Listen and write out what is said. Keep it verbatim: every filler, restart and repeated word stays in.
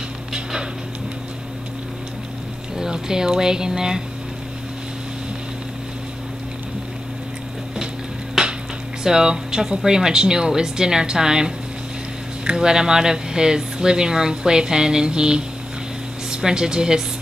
Little tail wagging there. So Truffle pretty much knew it was dinner time. We let him out of his living room playpen and he sprinted to his